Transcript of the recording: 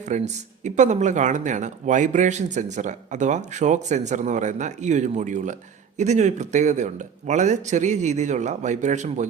Friends, ഇപ്പം നമ്മൾ കാണുന്നതാണ് വൈബ്രേഷൻ സെൻസർ അഥവാ ഷോക്ക് സെൻസർ എന്ന് പറയുന്ന ഈ ഒരു മൊഡ്യൂള്. ഇതിനൊരു പ്രത്യേകതയുണ്ട്. വളരെ ചെറിയ രീതിയിലുള്ള വൈബ്രേഷൻ പോലും.